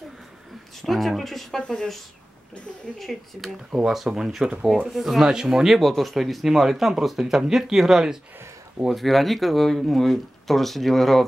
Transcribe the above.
Что тебе включить, спать пойдешь? Включить тебе. Такого особо ничего такого значимого не было. То, что они снимали там, просто там детки игрались. Вот, Вероника, ну, тоже сидела, играла.